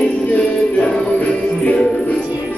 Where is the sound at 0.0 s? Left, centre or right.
Left.